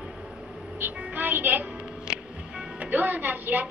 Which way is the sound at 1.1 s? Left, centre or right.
Right.